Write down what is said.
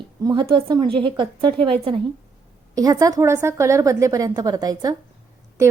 महत्त्वाचं म्हणजे हे कच्चं ठेवायचं नाही. ह्याचा थोडासा कलर बदलेपर्यंत परतायचं.